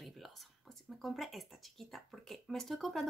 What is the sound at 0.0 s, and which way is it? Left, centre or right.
A woman's voice, centre.